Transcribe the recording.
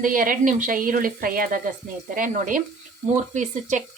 2 ನಿಮಿಷ ಈರುಳ್ಳಿ ಫ್ರೈ ಆದಾಗ ಸ್ನೇಹಿತರೆ ನೋಡಿ, 3 ಪೀಸ್.